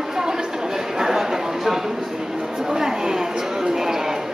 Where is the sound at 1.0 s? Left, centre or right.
Centre.